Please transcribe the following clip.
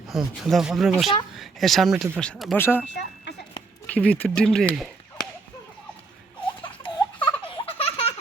দাও, আপনার বসা, এ সামনেটা বসা বসা। কি ভিতর ডিম রে।